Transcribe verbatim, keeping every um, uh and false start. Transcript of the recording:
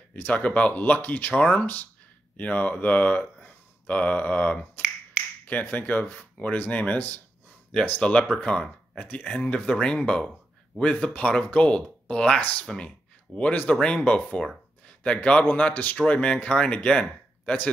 You talk about Lucky Charms, you know, the, the um, can't think of what his name is. Yes, the leprechaun at the end of the rainbow with the pot of gold. Blasphemy. What is the rainbow for? That God will not destroy mankind again. That's his.